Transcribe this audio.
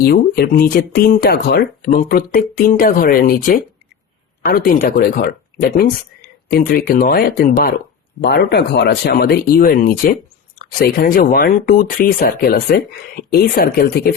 You এর নিচে তিনটা ঘর এবং প্রত্যেক তিনটা ঘরের নিচে আরো তিনটা করে ঘর। That means 3 ত্রিক 9, 3 12, 12টা ঘর আছে আমাদের ইউ এর নিচে। সো এখানে যে 1 2 3 সার্কেল আছে, এই সার্কেল থেকে।